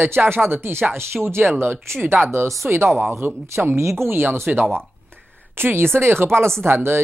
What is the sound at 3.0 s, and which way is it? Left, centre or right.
Speech, right.